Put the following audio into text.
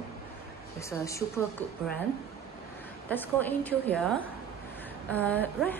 It's a super good brand. Let's go into here. Right.